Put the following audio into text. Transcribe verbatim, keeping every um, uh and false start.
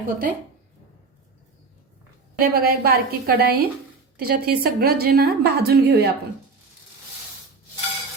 होते. बघा, एक बारकी कढाई, त्याच्यात हे सगळं जे ना भाजून घेऊया आपण.